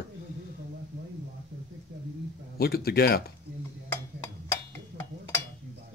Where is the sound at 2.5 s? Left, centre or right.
Left.